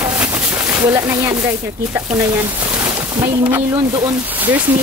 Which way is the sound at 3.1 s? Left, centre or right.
Centre.